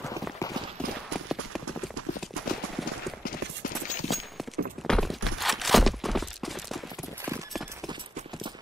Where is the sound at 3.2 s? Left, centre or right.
Left.